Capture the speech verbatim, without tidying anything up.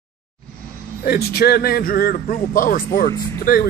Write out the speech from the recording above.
Hey, it's Chad and Andrew here at Approval Power Sports. Today we